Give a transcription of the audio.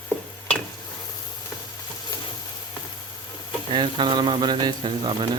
Eğer kanalıma abone değilseniz abone.